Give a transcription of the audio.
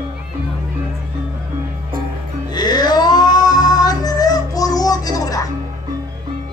Iya, Purwa kita udah.